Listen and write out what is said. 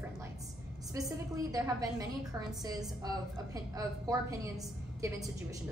Lights. Specifically, there have been many occurrences of poor opinions given to Jewish individuals.